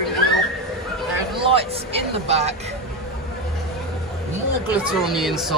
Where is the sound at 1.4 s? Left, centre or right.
Centre.